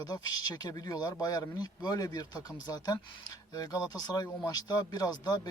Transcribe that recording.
Fişi çekebiliyorlar. Bayern Münih böyle bir takım zaten. Galatasaray o maçta biraz da